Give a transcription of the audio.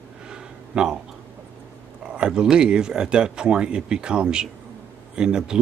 Now, I believe at that point it becomes in the blue.